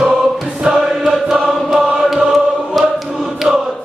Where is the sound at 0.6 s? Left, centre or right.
Centre.